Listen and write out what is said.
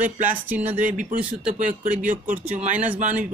Plus চিহ্ন দেবে, বিপরীত সূত্র প্রয়োগ করে বিয়োগ করছো, -52।